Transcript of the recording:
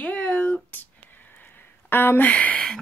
Cute.